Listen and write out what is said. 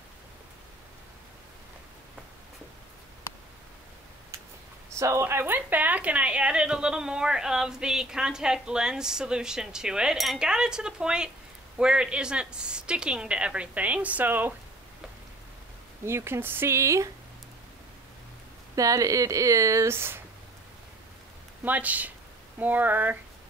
So I went back and I added a little more of the contact lens solution to it and got it to the point where it isn't sticking to everything. So you can see that it is much more